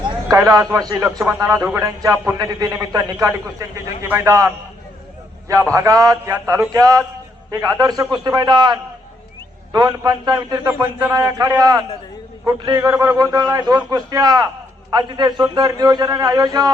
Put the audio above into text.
कैलासवासी लक्ष्मण नाना धोगड्यांच्या पुण्यतिथीनिमित्त निकाली कुस्त्यांचे जंगी मैदान. या भागात, या तालुक्यात एक आदर्श कुस्ती मैदान. दोन पंचांव्यतिरिक्त पंच नाही आखाड्यात, कुठली गडबड गोंधळ नाही. दोन कुस्त्या, अतिशय सुंदर नियोजन आणि आयोजन.